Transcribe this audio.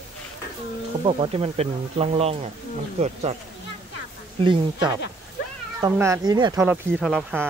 เขาบอกว่าที่มันเป็นร่องๆอ่ะ มันเกิดจาก ลิงจับ ตำนานอีเนี่ยทรพีทรพา